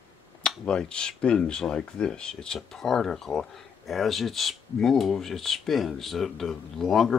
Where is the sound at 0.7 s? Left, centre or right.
Centre.